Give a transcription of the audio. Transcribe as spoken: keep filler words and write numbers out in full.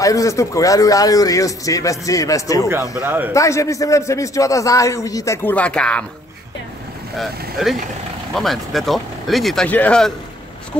A jdu se stupkou, já jdu, já jdu real stři, bez střihu, bez střihu. Koukám právě. Takže my se budeme přemísťovat a záhy uvidíte kurva kam. Eh, lidi, moment, jde to? Lidi, takže eh,